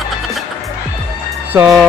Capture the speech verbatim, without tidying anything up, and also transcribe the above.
So,